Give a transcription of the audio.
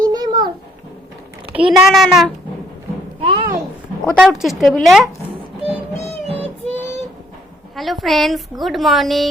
কি না না না, কোথায় উঠছিস টেবিলে? Hello friends, good morning.